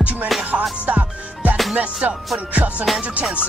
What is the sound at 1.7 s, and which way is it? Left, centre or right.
Speech, right.